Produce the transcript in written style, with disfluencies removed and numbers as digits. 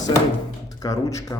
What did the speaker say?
Така ручка.